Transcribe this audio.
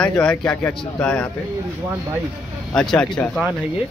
जो है क्या क्या चलता है यहाँ पे? रिजवान भाई। अच्छा। दुकान है ये।